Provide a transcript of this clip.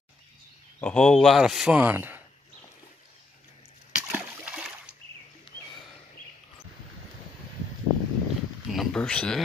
A whole lot of fun. Number 6.